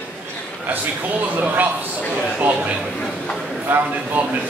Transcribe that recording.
As we call them, the Roughs of Bodmin, found in Bodmin.